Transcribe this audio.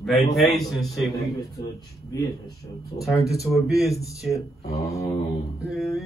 Vacation shit. We to a business trip too. Turned it to a business trip. Oh. Yeah.